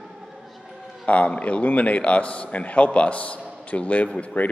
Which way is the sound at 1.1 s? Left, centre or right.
Left.